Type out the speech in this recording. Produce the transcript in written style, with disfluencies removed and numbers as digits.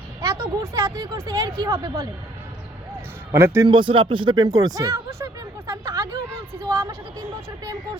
এত ঘুরছে, এতই করছে, এর কি হবে বলেন? মানে 3 বছর আপনার সাথে প্রেম করেছে? হ্যাঁ, অবশ্যই প্রেম করছে। আমি তো আগেও বলছি যে ও আমার সাথে 3 বছর প্রেম করছে।